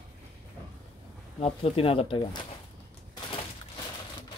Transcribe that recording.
মাত্র 3000 টাকা।